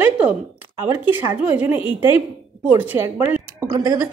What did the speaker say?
তো আবার কি সাজবো, ওই জন্য এইটাই পরছি একবারে। ওখান থেকে তো।